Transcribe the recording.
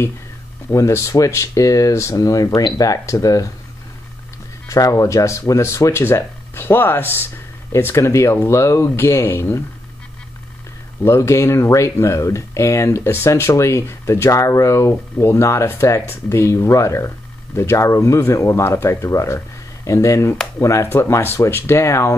When the switch is, and let me bring it back to the travel adjust, when the switch is at plus, it's going to be a low gain in rate mode, and essentially the gyro will not affect the rudder. The gyro movement will not affect the rudder. And then when I flip my switch down,